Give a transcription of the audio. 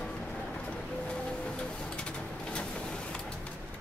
(no speech)